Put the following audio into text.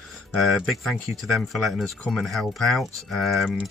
Big thank you to them for letting us come and help out.